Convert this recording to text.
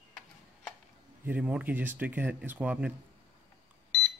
ये रिमोट की जो स्टिक है इसको आपने